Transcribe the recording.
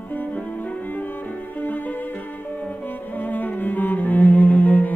(no speech)